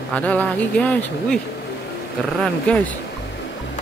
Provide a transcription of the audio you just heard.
Ada lagi guys. Wih, keren guys.